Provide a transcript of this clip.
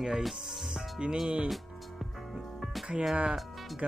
Guys, ini kayak.